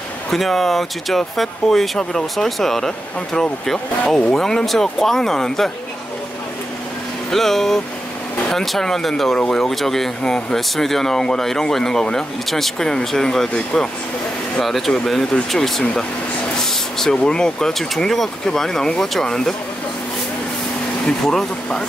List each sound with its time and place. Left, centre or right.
0.3 s speech: centre
4.1 s speech: centre
7.2 s speech: centre
15.8 s speech: left
21.2 s speech: centre